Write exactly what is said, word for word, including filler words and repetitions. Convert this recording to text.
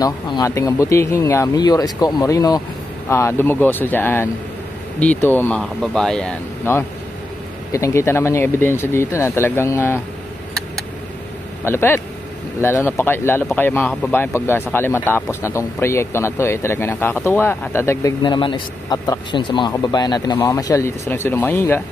No? Ang ating butihing uh, Mayor Isko Moreno uh, Domagoso dyan dito mga kababayan, no? Kitang-kita naman yung ebidensya dito na talagang uh, malupit. Lalo na pa kayo, lalo pa kayo mga kababayan pag uh, sakali matapos na tong proyekto na to, eh talagang nakakatuwa at adagdag na naman is attraction sa mga kababayan natin na mga mamasyal dito sa lungsod ng Manila.